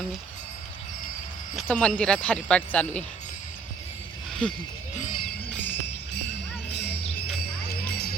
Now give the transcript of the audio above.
मस्त मंदिरात हरिपाठ चालू आहे.